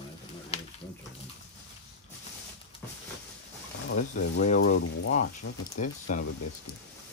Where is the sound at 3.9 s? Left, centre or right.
Left.